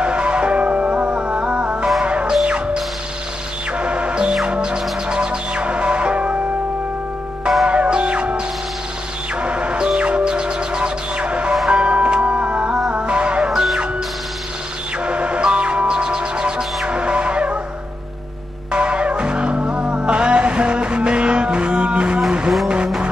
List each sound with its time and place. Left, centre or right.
0.0 s music: centre
7.6 s music: centre
9.4 s music: right
13.5 s music: centre
15.0 s music: right
18.7 s music: centre